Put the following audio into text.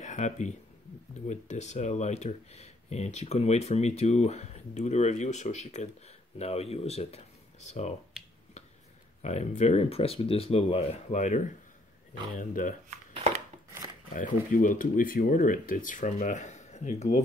Happy with this lighter, and she couldn't wait for me to do the review so she could now use it. So I'm very impressed with this little lighter, and I hope you will too if you order it. It's from